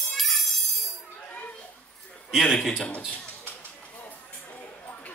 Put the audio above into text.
ये देखिए चम्मच।